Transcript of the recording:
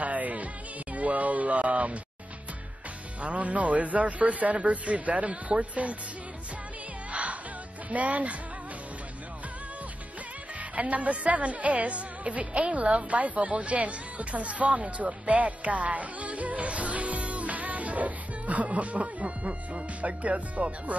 Well, I don't know. Is our first anniversary that important? Man. And number 7 is If It Ain't Love by Verbal Jint, who transformed into a bad guy. I can't stop crying.